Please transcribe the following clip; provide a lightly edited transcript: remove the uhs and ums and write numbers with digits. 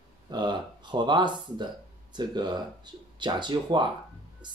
霍瓦斯的这个甲基化。